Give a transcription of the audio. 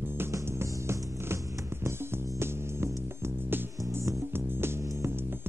(no speech)